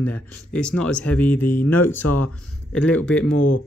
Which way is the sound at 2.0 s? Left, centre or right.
Left.